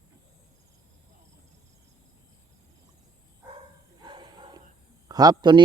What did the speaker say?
ครับตัวนี้